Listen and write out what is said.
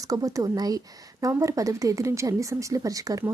చేసుకోబోతూ ఉన్నాయి. నవంబర్ 10వ తేదీ నుంచి అన్ని సమస్యలు పరిష్కారం.